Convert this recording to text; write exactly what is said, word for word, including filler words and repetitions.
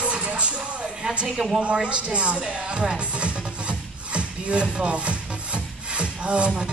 Now take it one more inch down. Press. Beautiful. Oh my.